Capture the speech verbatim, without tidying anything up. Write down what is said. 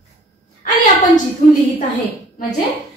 आणि आपण जिथून लिहित आहे म्हणजे.